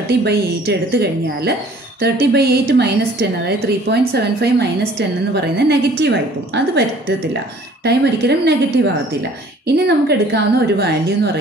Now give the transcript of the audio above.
30/8 എടുത്തു കഴിഞ്ഞാൽ 30/8 മൈനസ് 10, അതായത് 3.75 മൈനസ് 10 എന്ന് പറയുന്നത് നെഗറ്റീവായി പോകും. അത് പറ്റത്തില്ല. ടൈം ഒരിക്കലും നെഗറ്റീവ് ആകത്തില്ല. ഇനി നമുക്ക് എടുക്കാവുന്ന ഒരു വാല്യൂ എന്ന് പറയുന്നത്.